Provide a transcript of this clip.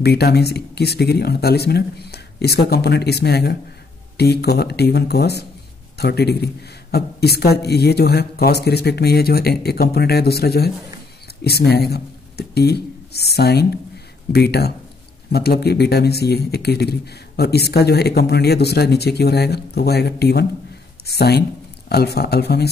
Beta means 21 degree 48 minute, इसका component इसमें आएगा T1 cos 30 degree. अब इसका ये जो है कॉस के रिस्पेक्ट में ये जो है एक कंपोनेंट आएगा, दूसरा जो है इसमें आएगा तो T sine beta, मतलब कि बीटा मीन्स ये 21 डिग्री, और इसका जो है एक कंपोनेंट ये दूसरा नीचे की ओर आएगा तो वो आएगा T1 sine alpha, alpha means।